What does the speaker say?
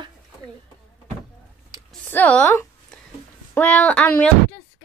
So, well, I'm really just